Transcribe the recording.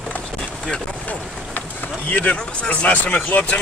Їдемо з нашими хлопцями.